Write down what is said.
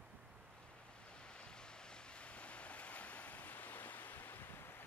(no speech)